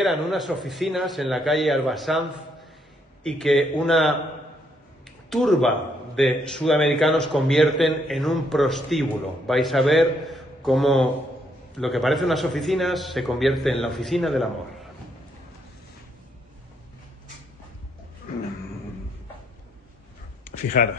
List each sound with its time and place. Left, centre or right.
0.0 s speech: centre
3.3 s speech: centre
5.3 s a man's voice: centre
20.8 s speech: left